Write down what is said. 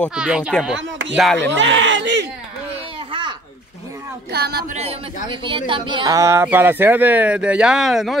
Tus viejos tiempos. Dale, mami. Cama, pero yo me subí bien también. Ah, para ser de allá, ¿no?